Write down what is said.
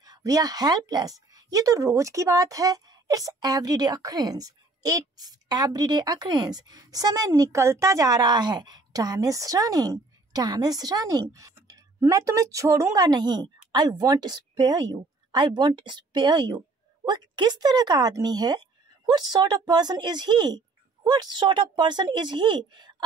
We are helpless. ये तो रोज की बात है। It's everyday occurrence. It's everyday occurrence. समय निकलता जा रहा है। Time is running. Time is running. मैं तुम्हें छोड़ूंगा नहीं। I won't spare you. I won't spare you. वह किस तरह का आदमी है? What sort of person is he? What sort of person is he?